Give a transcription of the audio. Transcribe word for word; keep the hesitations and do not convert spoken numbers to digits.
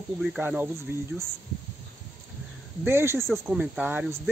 Publicar novos vídeos. Deixe seus comentários.